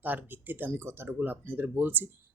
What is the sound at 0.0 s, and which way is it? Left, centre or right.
Speech, right.